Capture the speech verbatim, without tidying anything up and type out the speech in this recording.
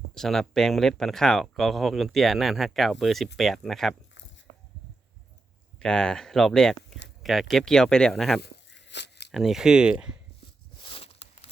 สำหรับแปลงเมล็ดพันธุ์ข้าวกขคเตี้ยน่านห้าเก้าเบอร์สิบแปดนะครับ ก็รอบแรกก็เก็บเกี่ยวไปแล้วนะครับ อันนี้คือ